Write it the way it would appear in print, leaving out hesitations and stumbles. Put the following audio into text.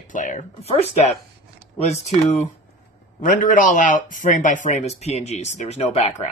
Player. First step was to render it all out frame by frame as PNG, so there was no background.